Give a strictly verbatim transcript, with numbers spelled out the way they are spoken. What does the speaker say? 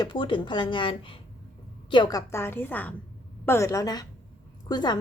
จะพูดถึงพลังงาน เกี่ยวกับตาที่ สาม เปิดแล้วนะ คุณสามารถ